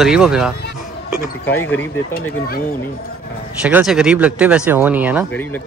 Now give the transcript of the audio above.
गरीब हो फिर आप? मैं दिखाई गरीब देता हूँ लेकिन हूँ नहीं। शक्ल से गरीब लगते, वैसे हो नहीं है ना। गरीब।